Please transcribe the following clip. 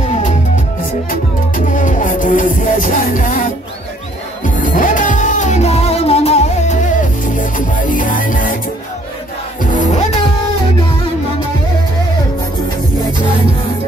Hatuwezi achana. Ona, mama, tumekubaliana. Ona, mama, hatuwezi achana.